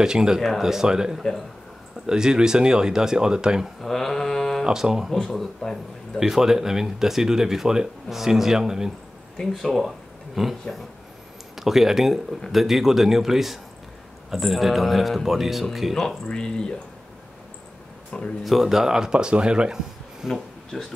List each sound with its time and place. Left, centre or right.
0.0 s speech: centre
3.8 s mantra: centre
4.6 s speech: centre
5.1 s a man's voice: centre
6.1 s speech: centre
9.5 s speech: centre
11.5 s a man's voice: centre
16.3 s speech: centre
18.4 s speech: centre
20.7 s speech: centre